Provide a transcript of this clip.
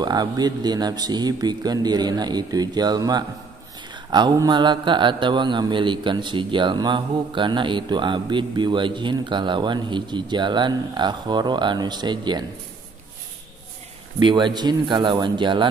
Abid li nafsihi pikeun dirina itu jalma. Au malaka atawa ngamilikan si jalma hu kana itu abid biwajhin kalawan hiji jalan akhara anu sejen. Biwajhin kalawan jalan.